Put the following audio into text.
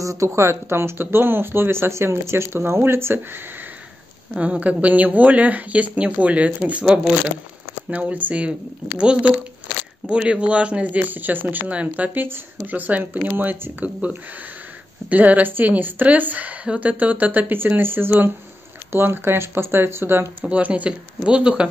Затухают, потому что дома условия совсем не те, что на улице. Как бы неволя есть неволя, это не свобода. На улице и воздух более влажный. Здесь сейчас начинаем топить. Уже сами понимаете, как бы для растений стресс. Вот это вот отопительный сезон. В планах, конечно, поставить сюда увлажнитель воздуха.